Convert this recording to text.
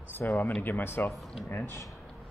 So I'm gonna give myself an inch.